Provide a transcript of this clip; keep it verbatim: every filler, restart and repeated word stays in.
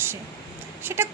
সেটা।